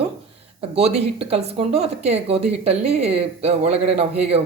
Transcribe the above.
ಗೋಧಿ ಹಿಟ್ಟು ಕಲಿಸ್ಕೊಂಡು ಅದಕ್ಕೆ ಗೋಧಿ ಹಿಟ್ಟಲ್ಲಿ ಒಳಗಡೆ ನಾವು ಹೇಗೆ.